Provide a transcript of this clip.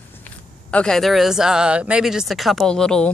Okay, there is maybe just a couple little